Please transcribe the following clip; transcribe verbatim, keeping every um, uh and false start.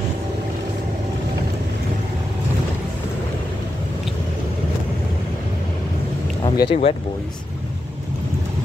I'm getting wet, boys.